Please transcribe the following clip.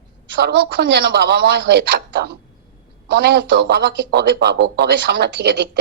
সর্বক্ষণ যেন বাবাময় হয়ে থাকতাম। মনে হতো বাবাকে কবে পাবো, কবে সামনে থেকে দেখতে।